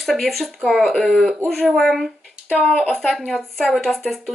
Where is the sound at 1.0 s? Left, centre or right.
Centre.